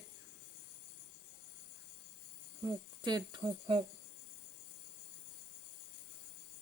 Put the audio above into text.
6766